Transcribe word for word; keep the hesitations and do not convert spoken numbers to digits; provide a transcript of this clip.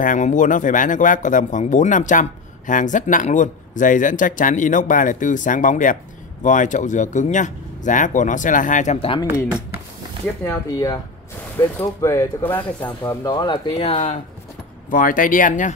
Hàng mà mua nó phải bán cho các bác có tầm khoảng bốn năm trăm. Hàng rất nặng luôn, dày dẫn chắc chắn, inox ba không tư, sáng bóng đẹp, vòi chậu rửa cứng nhá. Giá của nó sẽ là hai trăm tám mươi nghìn này. Tiếp theo thì bên shop về cho các bác cái sản phẩm đó là cái vòi tay đen nhá.